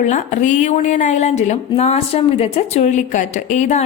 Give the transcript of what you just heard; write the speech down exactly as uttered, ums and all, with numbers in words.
Reunion ഐലൻഡിലും നാശം വിതച്ച ചുഴലിക്കാറ്റ് ഏതാണ്?